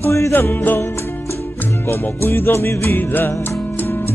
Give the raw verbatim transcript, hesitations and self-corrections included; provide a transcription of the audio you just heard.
Cuidando como cuido mi vida.